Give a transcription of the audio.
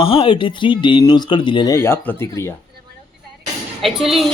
महा 83 daily न्यूजकडे दिलेल्या या प्रतिक्रिया. ॲक्च्युली.